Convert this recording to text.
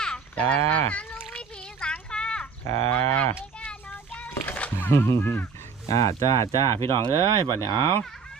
จ้า ลุงวิถีสังค่ะ ค่ะ สวัสดีค่ะน้องแก้ว จ้าจ้าจ้าพี่น้องเอ้ยบัดนี้เอา